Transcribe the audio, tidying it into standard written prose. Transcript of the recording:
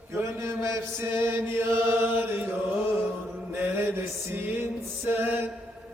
Gönlüm hep seni arıyor, neredesin sen?